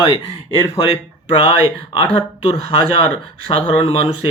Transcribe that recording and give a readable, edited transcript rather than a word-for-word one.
এর ফলে প্রায় 78,000 সাধারণ মানুষের।